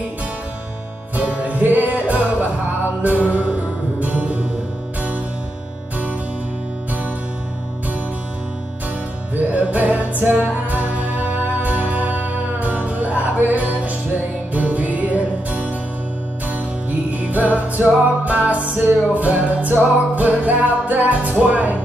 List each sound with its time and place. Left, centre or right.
1.1 s music: right
9.3 s music: right
17.1 s music: right
21.4 s speech: right